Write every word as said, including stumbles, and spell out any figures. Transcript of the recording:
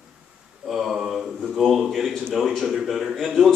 uh, the goal of getting to know each other better and doing